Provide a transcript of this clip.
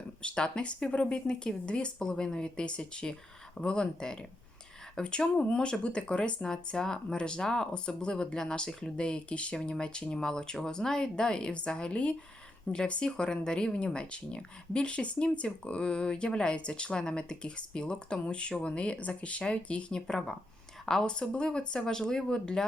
штатних співробітників, 2,5 тисячі волонтерів. В чому може бути корисна ця мережа, особливо для наших людей, які ще в Німеччині мало чого знають, да, і взагалі для всіх орендарів в Німеччині? Більшість німців являються членами таких спілок, тому що вони захищають їхні права. А особливо це важливо для